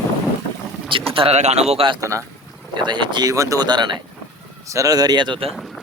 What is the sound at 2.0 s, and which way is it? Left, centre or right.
Speech, right.